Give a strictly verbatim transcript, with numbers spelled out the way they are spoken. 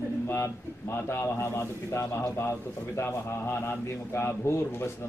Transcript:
ಮಾತಾಮಹ ಮಾತು ಪಿತಾಮಹ ಮಾತು ಪ್ರಪಿತಾಮಹಾಃ ನಾಂದಿಮುಖ ಭೂರ್ಭುವಸ್ಸು.